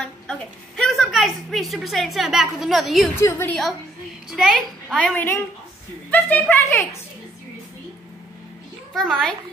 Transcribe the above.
Okay. Hey, what's up, guys? It's me, Super Saiyan Sam, back with another YouTube video. Today, I am eating 15 pancakes for my